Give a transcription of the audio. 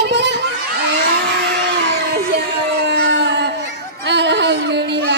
Bola. Masya Allah. Alhamdulillah.